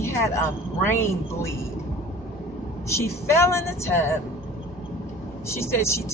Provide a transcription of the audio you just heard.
Had a brain bleed. She fell in the tub. She said she